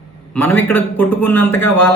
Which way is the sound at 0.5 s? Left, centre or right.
Centre.